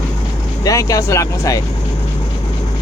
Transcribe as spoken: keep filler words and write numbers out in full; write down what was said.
เดี๋ยวให้แก้วสลักมาใส่